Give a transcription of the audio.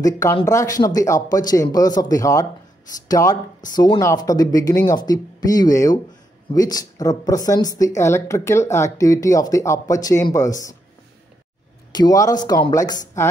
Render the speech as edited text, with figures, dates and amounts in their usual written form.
The contraction of the upper chambers of the heart start soon after the beginning of the P wave, which represents the electrical activity of the upper chambers. QRS complex.